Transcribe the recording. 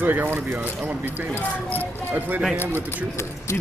Like I want to be famous. I played a hand with the trooper. You